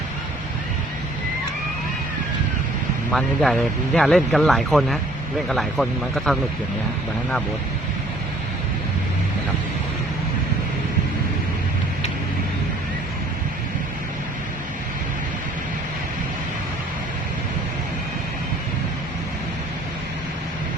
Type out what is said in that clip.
มันกันใหญ่เลยเนี่ยเล่นกันหลายคนนะเล่นกันหลายคนมันก็สนุกอย่างเงี้ย banana boat นะครับ